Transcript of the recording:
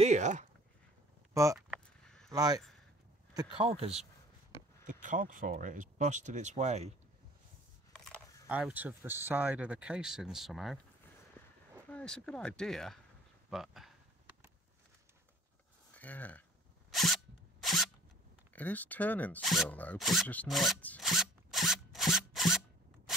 Idea, but like the cog for it has busted its way out of the side of the casing somehow. It's a good idea, but yeah, it is turning still though, but just not.